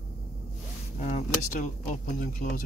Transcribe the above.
This still opens and closes.